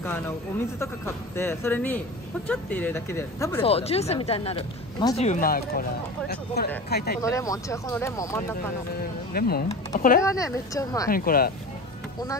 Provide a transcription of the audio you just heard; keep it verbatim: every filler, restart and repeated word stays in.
あのお水とか買って、それにポチャって入れるだけでタブレット。そう、ジュースみたいになる。マジうまいこれ。これこれ買いたい。このレモン、違う、このレモン、真ん中の。レモン？あ、これ？これはね、めっちゃうまい。何これ？同